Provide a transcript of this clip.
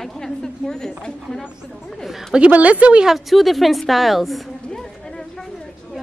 I can't support it. I cannot support it. Okay, but let's say we have two different styles. Yes, and I'm trying to.